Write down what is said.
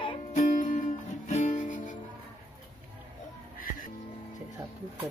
Satu, dua.